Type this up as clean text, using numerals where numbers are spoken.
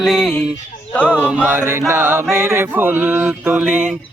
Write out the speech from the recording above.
তোমার নামের ফুল তুলি।